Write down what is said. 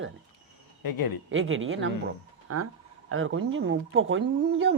தானே? ஏகேடி. ஏகேடியை நம்புகிறோம். அவர் கொஞ்சம் இப்போ கொஞ்சம்.